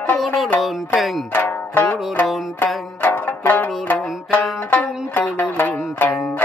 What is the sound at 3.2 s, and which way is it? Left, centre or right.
Music, left.